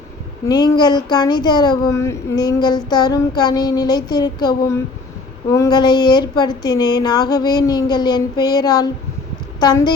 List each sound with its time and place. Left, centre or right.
0.4 s speech: centre